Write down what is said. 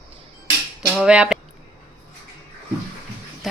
તો હવે આપણે.